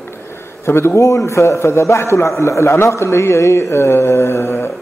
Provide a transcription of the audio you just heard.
فبتقول فذبحت العناق اللي هي إيه؟